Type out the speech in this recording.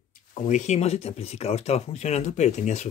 Como dijimos, este amplificador estaba funcionando, pero tenía sus